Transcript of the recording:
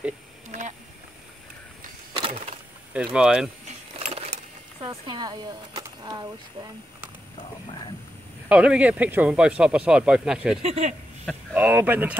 Yeah. Here's mine. So this came out of your wishbone. Oh man. Oh, let me get a picture of them both side by side, both knackered. Oh, bend the